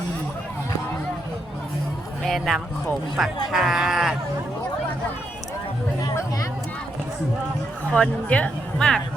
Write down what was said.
แม่น้ำโขงปากคาด คนเยอะมาก